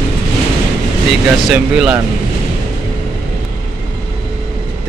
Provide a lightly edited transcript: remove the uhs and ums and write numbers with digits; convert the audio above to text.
39.